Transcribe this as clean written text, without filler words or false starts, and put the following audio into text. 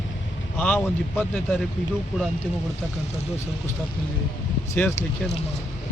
ಆ ಒಂದು 20ನೇ ತಾರೀಕು ಇದು ಕೂಡ ಅಂತಿಮಗೊಳ್ತಕ್ಕಂಥದ್ದು. ಶಂಕುಸ್ಥಾಪನೆಯಲ್ಲಿ ಸೇರಿಸಲಿಕ್ಕೆ ನಮ್ಮ.